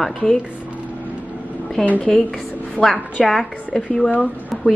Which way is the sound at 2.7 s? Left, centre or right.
Centre.